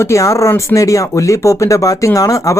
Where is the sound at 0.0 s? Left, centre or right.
Left.